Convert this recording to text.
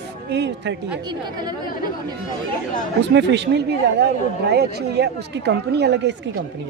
E30 है। इनके colour का इतना क्यों डिफरेंस है? उसमें फिश मील भी ज़्यादा है और वो ड्राई अच्छी हुई है। उसकी कंपनी अलग है, इसकी कंपनी।